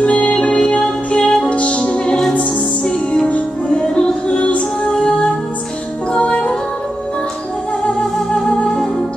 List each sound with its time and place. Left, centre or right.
0.0 s music: left
8.5 s music: centre